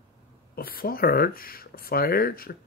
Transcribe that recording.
Farge.